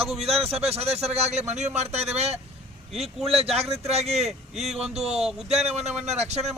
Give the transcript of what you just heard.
ಹಾಗೂ ವಿಧಾನಸಭೆ ಸದಸ್ಯರಿಗಾಗಲಿ ಮನವಿ ಮಾಡ್ತಾ ಇದ್ದೇವೆ. ಈ ಕೂಡಲೇ ಜಾಗೃತರಾಗಿ ಈ ಒಂದು ಉದ್ಯಾನವನವನ್ನು ರಕ್ಷಣೆ.